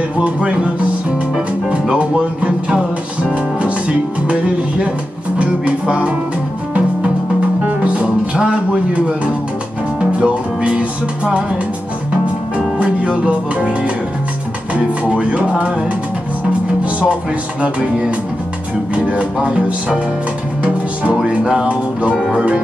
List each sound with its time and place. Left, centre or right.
0.2 s music: right
5.4 s speech: right
7.6 s music: right
9.9 s music: right
13.2 s music: right
15.0 s music: right
17.1 s music: right
20.6 s music: right